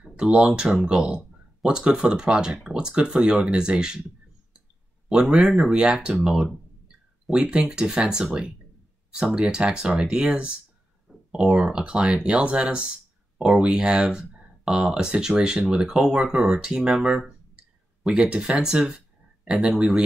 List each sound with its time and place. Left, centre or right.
0.0 s speech: centre
5.1 s speech: centre
11.1 s a sound: left
11.4 s speech: centre
18.2 s speech: centre